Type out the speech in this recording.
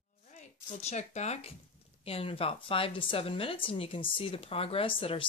All right, we'll check back in about 5 to 7 minutes and you can see the progress that our